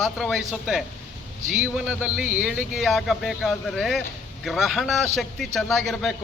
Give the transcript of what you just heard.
ಪಾತ್ರ ವಹಿಸುತ್ತೆ. ಜೀವನದಲ್ಲಿ ಏಳಿಗೆಯಾಗಬೇಕಾದರೆ ಗ್ರಹಣ ಶಕ್ತಿ ಚೆನ್ನಾಗಿರಬೇಕು.